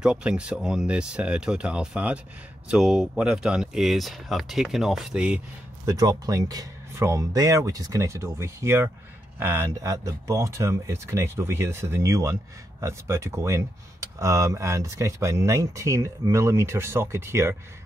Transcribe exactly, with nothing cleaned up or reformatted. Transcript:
Drop links on this uh, Toyota Alphard. So what I've done is I've taken off the, the drop link from there, which is connected over here, and at the bottom it's connected over here. This is the new one that's about to go in, um, and it's connected by nineteen millimeter socket here.